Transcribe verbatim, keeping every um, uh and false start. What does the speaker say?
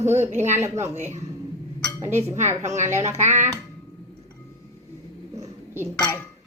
เฮ้ยไปงานแล้วพี่น้องเลย วันที่สิบห้าไปทำงานแล้วนะคะ กินไป